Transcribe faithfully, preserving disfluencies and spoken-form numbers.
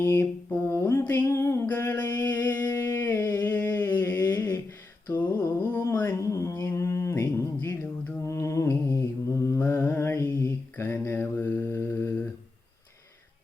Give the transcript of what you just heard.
പൂന്തിങ്കളെ, തൂമഞ്ഞിൻ നെഞ്ചിലൊതുങ്ങി മുന്നാഴി Kanavu.